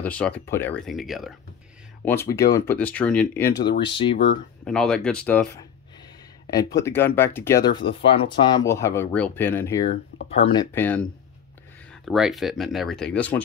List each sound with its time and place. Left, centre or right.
0.0 s speech: centre
2.0 s speech: centre
4.6 s speech: centre